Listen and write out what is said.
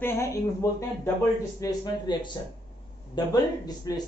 हैं, इंग्लिश बोलते हैं double displacement reaction, double displacement.